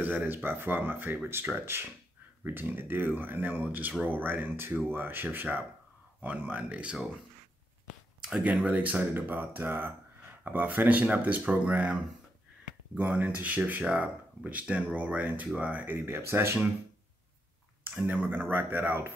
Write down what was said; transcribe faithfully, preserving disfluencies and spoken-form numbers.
That is by far my favorite stretch routine to do. And then we'll just roll right into uh, Shift Shop on Monday. So again, really excited about, uh, about finishing up this program, going into Shift Shop, which then roll right into uh, eighty day Obsession. And then we're gonna rock that out.